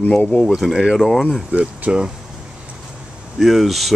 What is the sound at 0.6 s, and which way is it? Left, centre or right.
Speech, centre.